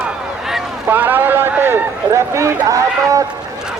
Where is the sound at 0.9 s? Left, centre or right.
Right.